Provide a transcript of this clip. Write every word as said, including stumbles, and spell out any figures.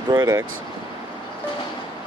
Droid X.